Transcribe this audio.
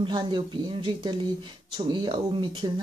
Hlan liopi in Rihteli chung i a ummi thil hna.